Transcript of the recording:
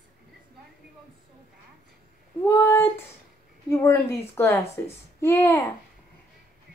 This gun reloads so fast. What? You wearing these glasses? Yeah.